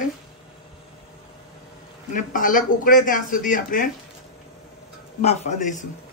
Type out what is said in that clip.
અને પાલક ઉકળે ત્યાં સુધી આપણે બાફવા દઈશું.